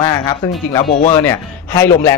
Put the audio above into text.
ากครับ ซึ่งจริงๆแล้ว blower เนี่ยให้ลมแรง